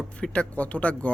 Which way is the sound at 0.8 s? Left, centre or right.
Left.